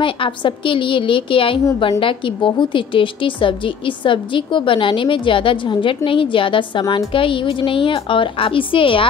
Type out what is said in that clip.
मैं आप सबके लिए लेके आई हूँ बंडा की बहुत ही टेस्टी सब्जी। इस सब्जी को बनाने में ज़्यादा झंझट नहीं, ज़्यादा सामान का यूज नहीं है और आप इसे।